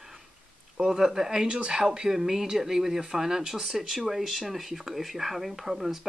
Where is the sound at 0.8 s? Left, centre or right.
Centre.